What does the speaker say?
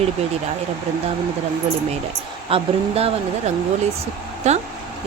ಬೀಳಬೇಡಿ ರಾಯರ ಬೃಂದಾವನದ ರಂಗೋಲಿ ಮೇಲೆ. ಆ ಬೃಂದಾವನದ ರಂಗೋಲಿ ಸುತ್ತ.